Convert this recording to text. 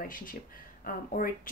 Relationship, or it